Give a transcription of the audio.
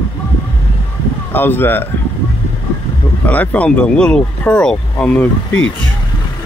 How's that? And I found a little pearl on the beach.